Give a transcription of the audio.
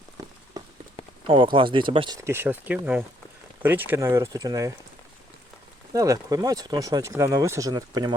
О, клас, дивіться, бачите, такі ще листки, ну, корінчики нові ростуть у неї. Не легко виймаються, тому що вона тільки недавно висаджена, так розумію.